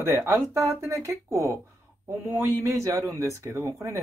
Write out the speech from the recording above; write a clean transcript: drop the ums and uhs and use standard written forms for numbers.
で、アウターってね、結構重いイメージあるんですけども、これね、